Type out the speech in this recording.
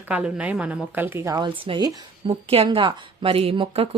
పోషకాలు ఉన్నాయి మన మొక్కలకి కావాల్సినవి. ముఖ్యంగా మరి మొక్కకు.